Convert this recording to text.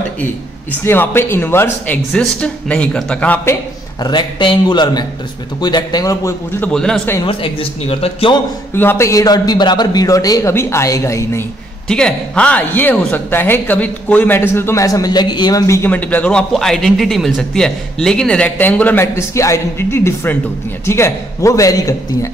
ए, इसलिए वहां पे इनवर्स एग्जिस्ट नहीं करता। कहां पे? रेक्टेंगुलर मैट्रिक्स पे। तो कोई रेक्टेंगुलर पूछ ले तो बोल देना उसका इनवर्स एग्जिस्ट नहीं करता। क्यों? क्योंकि वहां पे ए डॉट बी बराबर B dot A कभी आएगा ही नहीं, ठीक है। हाँ, ये हो सकता है कभी कोई मैट्रिक्स तो ऐसा मिल जाए कि ए में बी के मल्टीप्लाई करूं आपको आइडेंटिटी मिल सकती है, लेकिन रेक्टेंगुलर मैट्रिक्स की आइडेंटिटी डिफरेंट होती है, ठीक है, वो वेरी करती है।